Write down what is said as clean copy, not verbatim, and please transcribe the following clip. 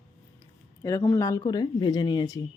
এরকম লাল করে ভেজে নিয়েছি।